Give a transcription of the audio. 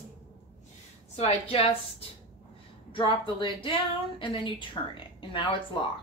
So I just drop the lid down and then you turn it, and now it's locked.